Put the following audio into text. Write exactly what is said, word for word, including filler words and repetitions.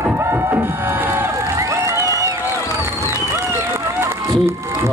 Tři, dva.